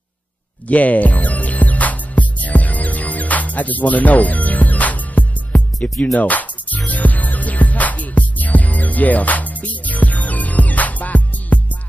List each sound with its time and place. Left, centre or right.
0.7 s music: left